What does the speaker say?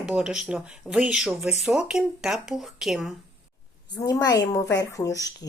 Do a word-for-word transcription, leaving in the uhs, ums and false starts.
Борошно вийшов високим та пухким. Знімаємо верхню шкірку.